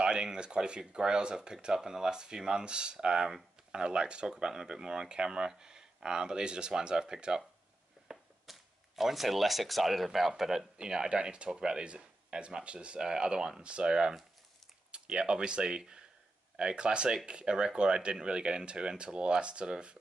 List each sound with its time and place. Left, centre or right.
0.0 s speech: right
8.1 s speech: centre
10.8 s speech: centre